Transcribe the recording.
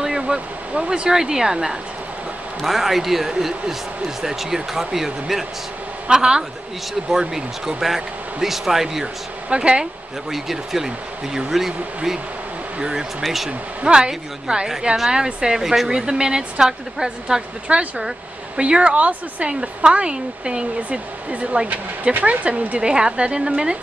Earlier, what was your idea on that? My idea is that you get a copy of the minutes. Of each of the board meetings. Go back at least 5 years. Okay. That way you get a feeling and you really read your information that they give you on your package. Yeah, and I always say everybody read the minutes, talk to the president, talk to the treasurer. But you're also saying the fine thing, is it like different? I mean, do they have that in the minutes?